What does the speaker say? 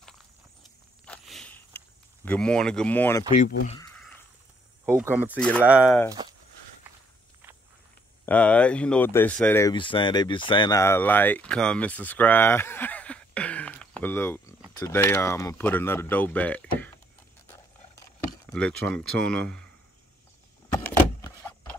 Good morning, people. Who coming to you live? All right, you know what they say. They be saying I like, comment, subscribe. But look, today I'm gonna put another dough back. Electronic tuner.